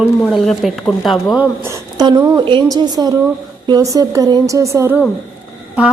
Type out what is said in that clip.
మోడల్గా పెట్టుకుంటావో, తను ఏం చేశారు? యోసేపు గారు ఏం చేశారు?